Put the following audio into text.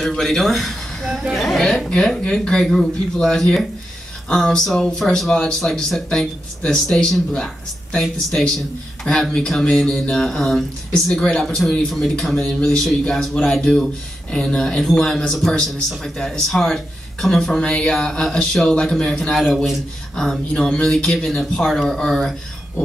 Everybody doing? Good, good, good. Great group of people out here. So first of all, I'd just like to thank the station for having me come in, and this is a great opportunity for me to come in and really show you guys what I do and who I am as a person and stuff like that. It's hard coming from a show like American Idol when you know, I'm really given a part or